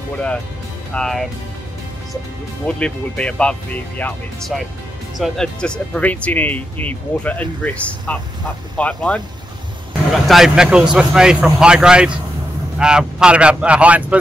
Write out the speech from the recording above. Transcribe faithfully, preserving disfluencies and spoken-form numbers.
Water, um, so the water level would be above the, the outlet. So, so it just it prevents any, any water ingress up, up the pipeline. I've got Dave Nichols with me from Hygrade, uh, part of our, our Heinz business.